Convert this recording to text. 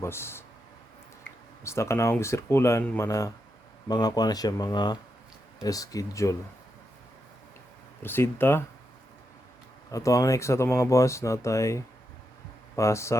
Boss. Basta kana akong gisirkulan mana mga kuan na siya, mga schedule. Proceed ta. Ato ang next ato, mga boss, natay pasa.